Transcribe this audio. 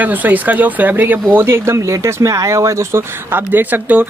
दोस्तों इसका जो फैब्रिक है बहुत ही एकदम लेटेस्ट में आया हुआ है दोस्तों, आप देख सकते हो।